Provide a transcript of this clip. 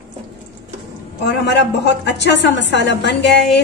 और हमारा बहुत अच्छा सा मसाला बन गया है।